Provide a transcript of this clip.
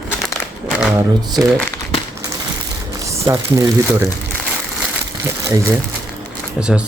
আর হচ্ছে চাটনির ভিতরে এই যে। আচ্ছা।